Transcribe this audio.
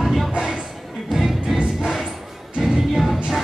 Your face, you big disgrace, kicking your.